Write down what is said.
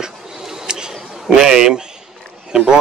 Name.